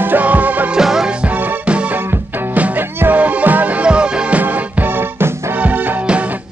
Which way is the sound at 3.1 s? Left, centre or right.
Right.